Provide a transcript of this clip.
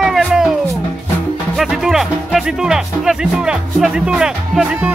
¡Muévelo! La cintura, la cintura, la cintura, la cintura, la cintura.